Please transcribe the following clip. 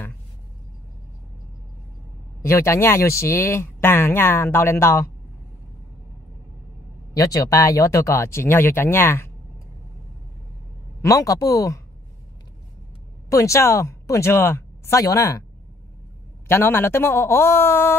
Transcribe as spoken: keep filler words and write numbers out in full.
Dù cho nhà dù sĩ tàng nhà đau lên đau, dù chiều ba dù tôi có chỉ nhau dù cho nhà mong có bu bùn trâu bùn chùa sao yếu nè cho nó mà nó tới mà ô ô.